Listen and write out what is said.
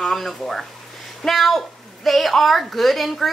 Omnivore. Now, they are good in groups.